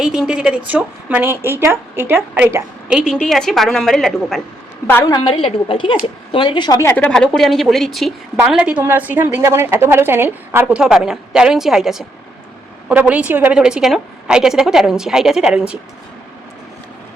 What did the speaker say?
এই তিনটে যেটা দেখছো, মানে এইটা, এইটা আর এটা, এই তিনটেই আছে 12 নম্বরের লাড্ডু গোপাল, 12 নম্বরের লাড্ডু গোপাল, ঠিক আছে? তোমাদেরকে সবই এতটা ভালো করে আমি যে বলে দিচ্ছি, বাংলাতে তোমরা শ্রীধাম বৃন্দাবনের এত ভালো চ্যানেল আর কোথাও পাবে না। 13 ইঞ্চি হাইট আছে, ওটা বলেইছি, ওইভাবে ধরেছি কেন, হাইট আছে দেখো 13 ইঞ্চি, হাইট আছে 13 ইঞ্চি।